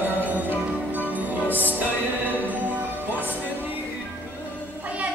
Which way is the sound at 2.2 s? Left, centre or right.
Right.